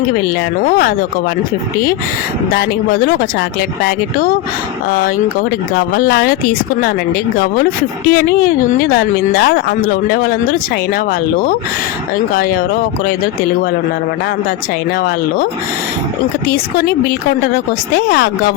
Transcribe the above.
వెళ్ళాను. అది ఒక 150. దానికి బదులు ఒక చాక్లెట్ ప్యాకెట్, ఇంకొకటి గవ్వల్లాగా తీసుకున్నానండి. గవ్వలు 50 అని ఉంది దాని మీద. అందులో ఉండే వాళ్ళందరూ చైనా వాళ్ళు, ఇంకా ఎవరో ఒకరు ఇద్దరు తెలుగు వాళ్ళు ఉన్నారనమాట. అంతా చైనా వాళ్ళు. ఇంకా తీసుకొని బిల్ కౌంటర్లోకి వస్తే ఆ గవ్వ.